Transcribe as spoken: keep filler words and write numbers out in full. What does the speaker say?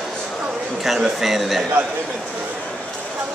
I'm kind of a fan of that.